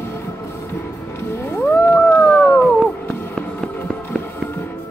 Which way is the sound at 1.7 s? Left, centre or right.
Left.